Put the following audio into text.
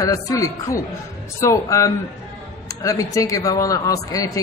That's really cool. So let me think if I want to ask anything.